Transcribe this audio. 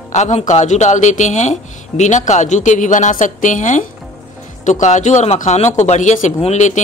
अब हम काजू डाल देते हैं, बिना काजू के भी बना सकते हैं। तो काजू और मखानों को बढ़िया से भून लेते।